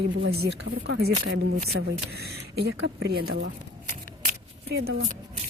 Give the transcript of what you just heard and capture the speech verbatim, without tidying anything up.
Була зірка в руках, зірка, я думаю, це ви, яка предала. Предала.